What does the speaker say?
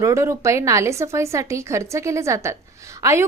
करोडो रुपये नालेसफाईसाठी खर्च केले जातात. आयुक्त.